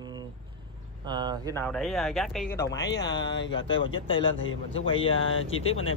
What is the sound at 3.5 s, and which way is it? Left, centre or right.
Speech, left.